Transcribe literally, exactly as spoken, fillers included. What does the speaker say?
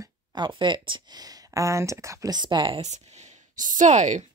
outfit and a couple of spares. So